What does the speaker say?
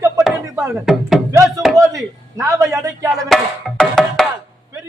இருப்பார்கள். பேசும்போது நாவை அடக்கி ஆள வேண்டும்.